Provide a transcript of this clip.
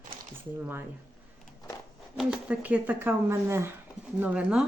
Знімаю. Ось така в мене новина.